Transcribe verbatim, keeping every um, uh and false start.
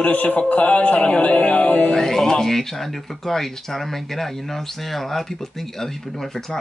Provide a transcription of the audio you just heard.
This shit for clout, tryna make it out. Hey, he ain't trying to do it for clout. He just trying to make it out. You know what I'm saying? A lot of people think other people doing it for clout.